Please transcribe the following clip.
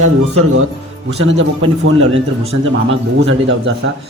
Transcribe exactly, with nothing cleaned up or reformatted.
आज ओसरगावात भूषणाच्या पप्पांनी फोन लावल्यानंतर भूषणच्या मामाक बघूसाठी जाऊचा असा.